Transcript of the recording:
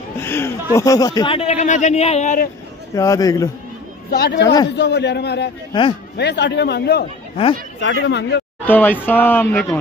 ओ भाई 60 रुपए का मजा नहीं आया यार। क्या देख लो। 60 रुपए वापस दो बोले यार हमारा। हैं? भैया 60 रुपए मांग लो। हैं? 60 रुपए मांग लो। तो भाई सामने कौन?